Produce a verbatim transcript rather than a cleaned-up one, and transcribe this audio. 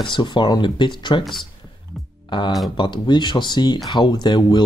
So far only bit tracks, uh, but we shall see how they will.